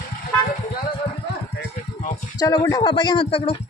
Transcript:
चलो बुढ़ा पापा के हाथ पकड़ो।